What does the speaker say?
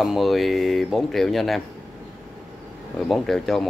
14 triệu nha anh em. 14 triệu cho.